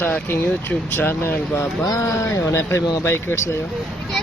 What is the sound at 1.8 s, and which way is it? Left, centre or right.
Speech, left.